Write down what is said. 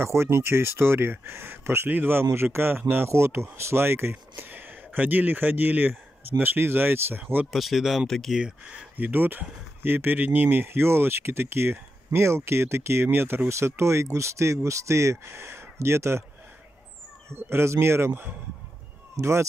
Охотничья история. Пошли два мужика на охоту с лайкой. Ходили-ходили, нашли зайца. Вот по следам такие идут. И перед ними елочки такие, мелкие такие, метр высотой, густые-густые, где-то размером 20.